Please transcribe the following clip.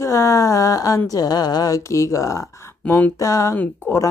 앉아 기가 몽땅.